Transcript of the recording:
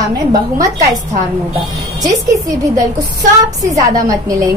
में बहुमत का स्थान होगा। जिस किसी भी दल को सबसे ज्यादा मत मिलेंगे।